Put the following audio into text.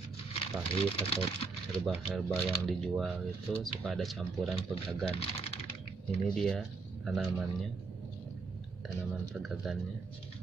pahit atau herbal-herbal yang dijual itu suka ada campuran pegagan. Ini dia tanamannya, tanaman pegagannya.